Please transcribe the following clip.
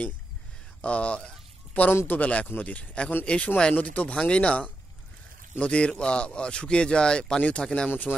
পরন্ত বেলা এখন নদীর। এখন এই সময় নদী তো ভাঙেই না, নদীর শুকিয়ে যায়, পানিও থাকে না এমন সময়।